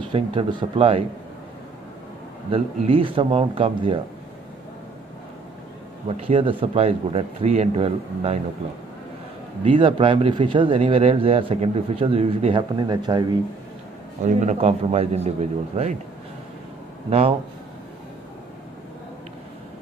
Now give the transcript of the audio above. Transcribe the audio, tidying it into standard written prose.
Sphincter to supply, the least amount comes here. But here the supply is good at 3 and 12, 9 o'clock. These are primary fissures. Anywhere else they are secondary fissures. They usually happen in HIV or immunocompromised individuals, right? Now,